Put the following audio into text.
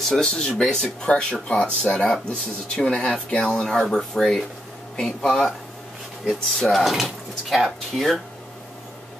So this is your basic pressure pot setup. This is a 2.5 gallon Harbor Freight paint pot. It's capped here.